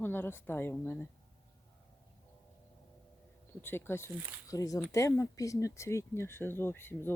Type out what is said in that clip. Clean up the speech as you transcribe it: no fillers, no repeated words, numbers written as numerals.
Наростає у мене. Тут ще якась хризантема пізньоцвітня, ще зовсім.